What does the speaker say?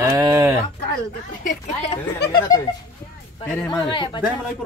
Mire, madre, déjamelo ahí por